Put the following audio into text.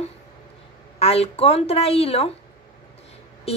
Al contrahilo y